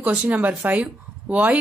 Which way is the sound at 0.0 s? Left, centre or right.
Centre.